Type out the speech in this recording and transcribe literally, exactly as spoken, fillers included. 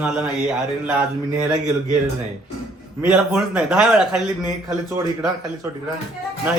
आला नाही. आर्यनला अजून मी न्यायला गेलो गेलो नाही. मी याला फोनच नाही. दहा वेळा खाली नाही, खाली सोड इकडं, खाली सोड इकडं, नाही.